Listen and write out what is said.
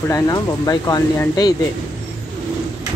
ఎప్పుడైనా బొంబాయి కాలనీ అంటే ఇదే.